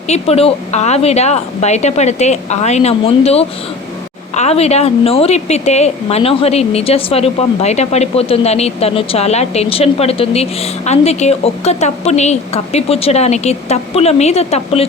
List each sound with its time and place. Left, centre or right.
0.1 s a woman's voice: left